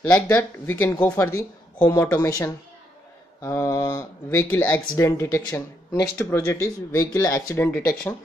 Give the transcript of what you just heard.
Like that we can go for the home automation, vehicle accident detection. Next project is vehicle accident detection.